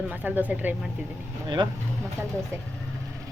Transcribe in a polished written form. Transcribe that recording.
Masala dosa try ಮಾಡ್ತಿದ್ದೀನಿ. ಏನ? ಮಸಾಲೆ ದೋಸೆ.